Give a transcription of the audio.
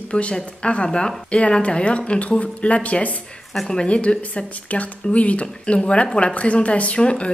Pochette à rabat et à l'intérieur on trouve la pièce accompagnée de sa petite carte Louis Vuitton. Donc voilà pour la présentation